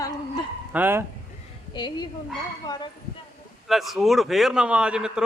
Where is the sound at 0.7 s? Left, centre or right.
Centre.